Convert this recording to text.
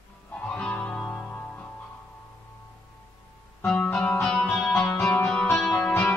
(no speech)